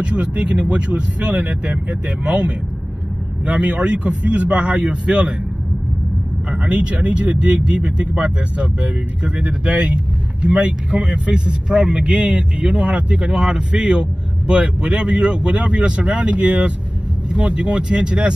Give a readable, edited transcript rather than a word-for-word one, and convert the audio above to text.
You was thinking and what you was feeling at that moment. You know what I mean? Are you confused about how you're feeling? I need you to dig deep and think about that stuff, baby, because at the end of the day, you might come and face this problem again, and you know how to think, I know how to feel, but whatever your surrounding is, you're going to tend to that.